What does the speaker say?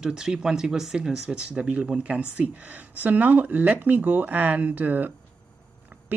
To 3.3 volt signals which the BeagleBone can see. So now let me go and